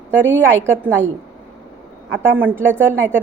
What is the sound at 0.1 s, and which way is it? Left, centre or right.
Speech, centre.